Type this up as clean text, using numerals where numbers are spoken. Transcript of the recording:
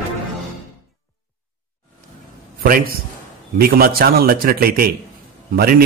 friends, మీకు మా channel నచ్చినట్లయితే మరిన్ని